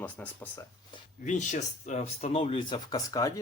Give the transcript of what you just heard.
Нас не спасе. Він ще встановлюється в каскаді.